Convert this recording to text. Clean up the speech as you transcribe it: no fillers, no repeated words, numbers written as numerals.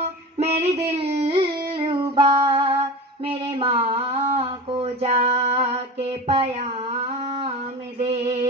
मेरी दिलरुबा, मेरे माँ को जाके पयाम दे।